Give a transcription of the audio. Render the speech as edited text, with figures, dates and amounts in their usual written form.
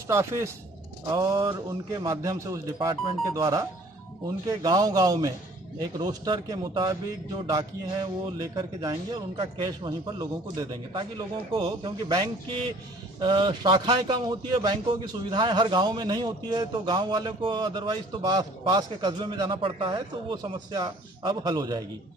Office और उनके माध्यम से उस डिपार्टमेंट के द्वारा उनके गांव-गांव में एक रोस्टर के मुताबिक जो डाकिए हैं वो लेकर के जाएंगे और उनका कैश वहीं पर लोगों को दे देंगे, ताकि लोगों को, क्योंकि बैंक की शाखाएं कम होती है, बैंकों की सुविधाएं हर गांव में नहीं होती है, तो गांव वाले को अदरवाइज तो पास के कस्बे में जाना पड़ता है, तो वो समस्या अब हल हो जाएगी।